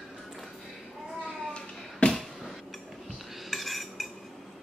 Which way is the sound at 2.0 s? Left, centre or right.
Left.